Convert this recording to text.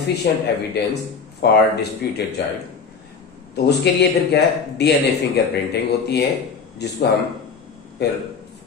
Sufficient evidence for disputed child. तो उसके लिए फिर क्या है, DNA finger printing होती है, जिसको हम फिर।